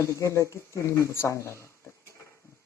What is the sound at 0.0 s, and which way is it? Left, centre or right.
Speech, left.